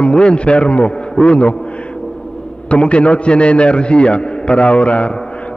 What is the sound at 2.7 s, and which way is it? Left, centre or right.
A man's voice, left.